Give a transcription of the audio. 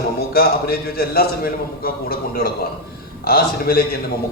മമ്മൂക്ക അഭിനയിച്ചു വെച്ച എല്ലാ സിനിമയിലും മമ്മൂക്ക കൂടെ കൊണ്ടു നടക്കുവാണ്. ആ സിനിമയിലേക്ക് എന്നെ മമ്മൂക്ക.